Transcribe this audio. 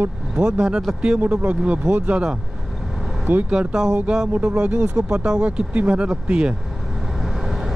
बहुत मेहनत लगती है मोटो ब्लॉगिंग में, बहुत ज़्यादा। कोई करता होगा मोटो ब्लॉगिंग उसको पता होगा कितनी मेहनत लगती है।